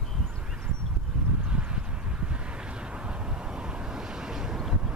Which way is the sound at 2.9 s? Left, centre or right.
Right.